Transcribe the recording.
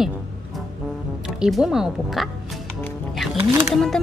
Ibu mau buka yang ini nih teman-teman.